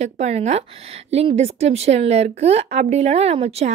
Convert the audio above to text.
Check பண்ணுங்கள். Link டிஸ்கிரிப்ஷனில் இருக்குது. அப்படி இல்லைனா நம்ம